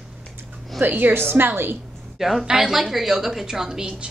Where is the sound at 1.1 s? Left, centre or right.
Right.